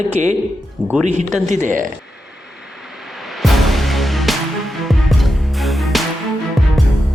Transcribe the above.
ಗುರಿ ಇಟ್ಟಂತಿದೆ.